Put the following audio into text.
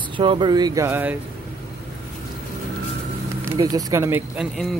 Strawberry, guys. I'm just gonna make an